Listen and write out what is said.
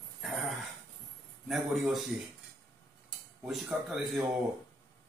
ああ、名残惜しい。美味しかったですよ。